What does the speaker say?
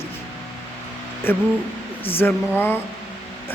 Ebu Zem'a.